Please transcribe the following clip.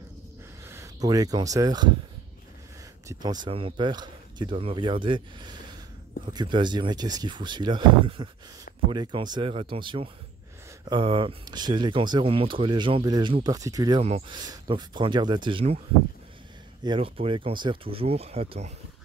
Pour les cancers, petite pensée à mon père qui doit me regarder, occupé à se dire mais qu'est-ce qu'il fout celui-là? Pour les cancers, attention, chez les cancers, on montre les jambes et les genoux particulièrement. Donc prends garde à tes genoux. Et alors pour les cancers toujours, attends.